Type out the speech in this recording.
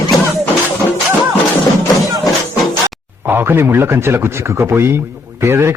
ఆకలి ముళ్ల కంచెలకు చిక్కుకపోయి పేదరిక.